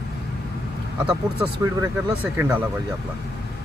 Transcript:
आता पुढचा speed ब्रेकरला second आला पाहिजे आपला.